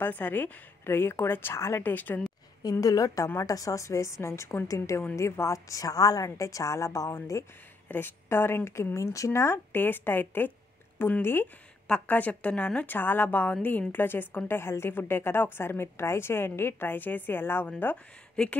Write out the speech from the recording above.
Compulsory. రొయ్య కూడా చాలా టేస్ట్ ఉంది. ఇందులో టమాటా సాస్ వేసి నంచుకుని తింటే ఉంది, చాలా అంటే చాలా బాగుంది. రెస్టారెంట్కి మించిన టేస్ట్ అయితే ఉంది, పక్కా చెప్తున్నాను, చాలా బాగుంది. ఇంట్లో చేసుకుంటే హెల్తీ ఫుడ్డే కదా, ఒకసారి మీరు ట్రై చేయండి. ట్రై చేసి ఎలా ఉందో. రికి.